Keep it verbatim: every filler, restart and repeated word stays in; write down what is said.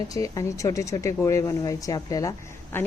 आणि छोटे छोटे गोळे बनवायचे आपल्याला. आणि.